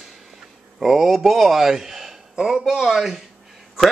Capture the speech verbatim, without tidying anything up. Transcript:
Oh boy. Oh boy.